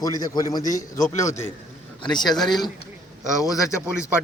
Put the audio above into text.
खोली, त्या खोलीमध्ये झोपले होते आणि शेजारील ओझरच्या पोलीस पाटील.